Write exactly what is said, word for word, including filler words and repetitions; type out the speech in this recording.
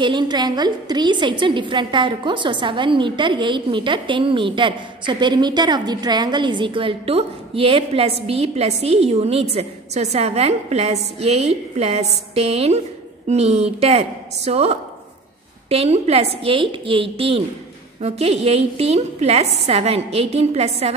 Scalene triangle three சைட்ஸும் டிஃப்ரெண்ட்டாக இருக்கும். So seven meter, eight meter, ten meter. So perimeter of the triangle is equal to A plus B plus C units. So seven plus eight plus ten meter. So ten plus eight, eighteen. Okay, eighteen plus seven, eighteen plus seven.